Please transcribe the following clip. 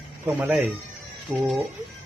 พวงมาลัยปู่